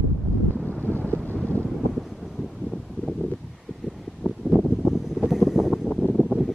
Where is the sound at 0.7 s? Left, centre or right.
Left.